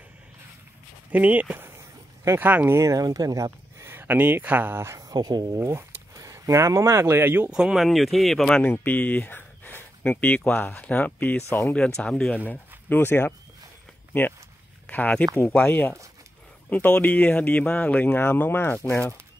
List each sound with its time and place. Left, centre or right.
1.1 s speech: right
2.8 s speech: right
3.8 s speech: right
5.0 s speech: right
5.6 s speech: right
7.5 s speech: centre
8.6 s speech: left
12.4 s speech: left
14.9 s speech: left